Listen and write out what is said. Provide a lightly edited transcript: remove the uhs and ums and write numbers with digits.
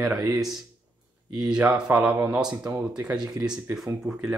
era esse. E já falava, nossa, então eu vou ter que adquirir esse perfume porque ele é